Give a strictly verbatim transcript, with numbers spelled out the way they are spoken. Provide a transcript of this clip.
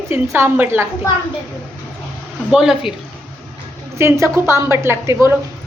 चिंच आंबट लागते. बोलो फिर, चिंच खूप आंबट लागते, बोलो.